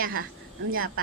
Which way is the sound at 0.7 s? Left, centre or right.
Right.